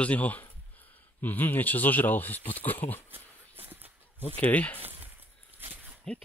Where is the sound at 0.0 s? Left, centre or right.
Left.